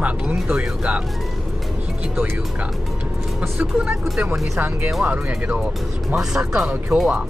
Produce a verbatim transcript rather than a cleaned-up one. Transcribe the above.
まあ運というか引きというか、まあ、少なくてもに、さん軒はあるんやけど、まさかの今日は。